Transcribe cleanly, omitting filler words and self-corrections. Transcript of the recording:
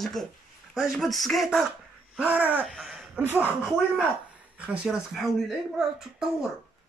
جبد السقيطه، راه نفخ خويا الماء. خاصي راسك بحاول العلم راه تتطور.